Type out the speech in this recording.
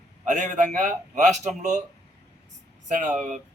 అదేవిధంగా రాష్ట్రంలో.